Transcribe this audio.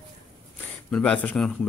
من بعد فاش.